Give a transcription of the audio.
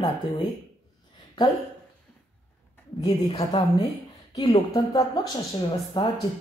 बनाते हुए कल ये देखा था हमने कि लोकतंत्रात्मक शासन व्यवस्था।